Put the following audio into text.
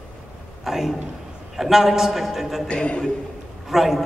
I had not expected that they would write.